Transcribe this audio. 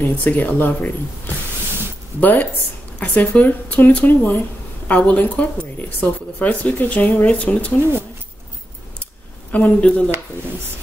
To get a love reading. But I said for 2021, I will incorporate it. So for the first week of January 2021, I'm going to do the love readings.